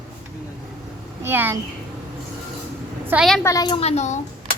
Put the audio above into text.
Ayan. So, ayan pala yung ano,